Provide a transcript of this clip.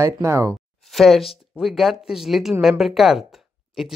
Right now. First, we got this little member card. It